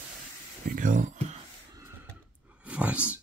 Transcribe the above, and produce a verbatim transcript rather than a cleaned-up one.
Here we go. Five,